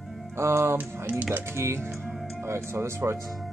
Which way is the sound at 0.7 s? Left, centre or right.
Right.